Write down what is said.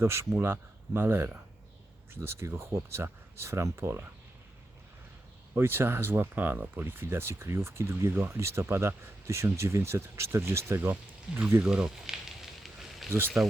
Do Szmula Malera, żydowskiego chłopca z Frampola. Ojca złapano po likwidacji kryjówki 2 listopada 1942 roku. Został